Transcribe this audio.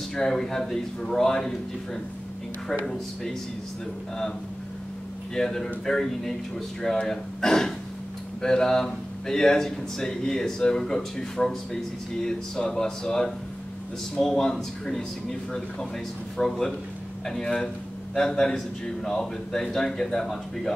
Australia we have these variety of different incredible species that that are very unique to Australia. But yeah, as you can see here, so we've got two frog species here side by side. The small one's Crinia signifera, the common eastern froglet, and you know that is a juvenile, but they don't get that much bigger.